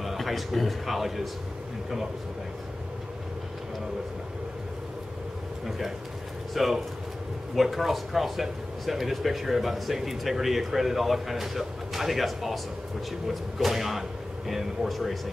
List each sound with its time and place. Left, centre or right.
0.0 s speech: centre
5.7 s speech: centre